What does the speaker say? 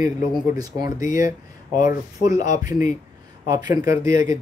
लोगों को डिस्काउंट दी है और फुल ऑप्शन कर दिया है कि।